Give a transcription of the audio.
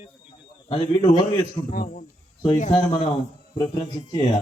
అది వీళ్ళు ఓన్ చేసుకుంటున్నారు. సో ఈసారి మనం ప్రిఫరెన్స్ ఇచ్చి.